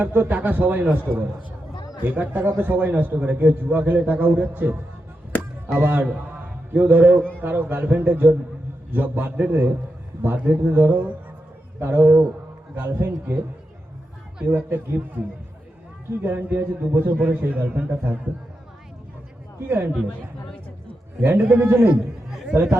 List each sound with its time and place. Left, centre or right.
0.0 s a man's voice: right
1.7 s chatter: left
2.0 s a man's voice: right
7.2 s a man's voice: centre
7.4 s a man's voice: right
14.4 s speech: right
16.2 s a man's voice: right
19.5 s speech: right
19.9 s speech: centre
21.2 s speech: right